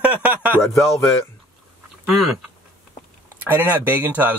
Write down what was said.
Red velvet. I didn't have bacon till I was